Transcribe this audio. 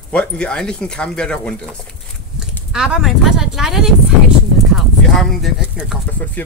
Wollten wir eigentlich einen Camembert, der rund ist. Aber mein Vater hat leider den falschen gekauft. Wir haben den Ecken gekauft, das wird 4